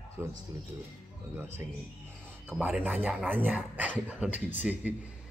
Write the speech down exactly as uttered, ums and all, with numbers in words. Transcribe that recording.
Suwun sedulur-sedulur. Monggo sing kemarin nanya-nanya kondisi.